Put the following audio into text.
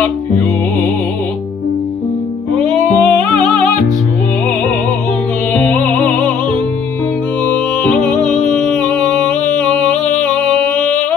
Più.